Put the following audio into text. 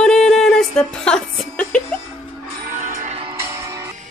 And I step outside.